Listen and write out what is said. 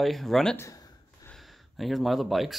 I run it. And here's my other bikes.